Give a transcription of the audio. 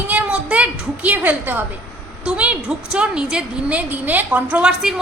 এর মধ্যে ঢুকিয়ে ফেলতে হবে। তুমি ঢুকছো নিজে দিনে দিনে কন্ট্রোভার্সির।